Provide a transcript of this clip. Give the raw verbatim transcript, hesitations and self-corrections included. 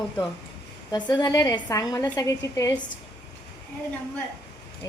होतं. कसं झालं रे, सांग मला सगळ्याची टेस्ट. एक नंबर.